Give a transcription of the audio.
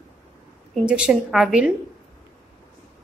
Injection Avil.